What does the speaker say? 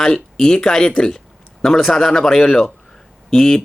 ഈ കാര്യത്തിൽ നമ്മൾ സാധാരണ പറയുമല്ലോ, ഈ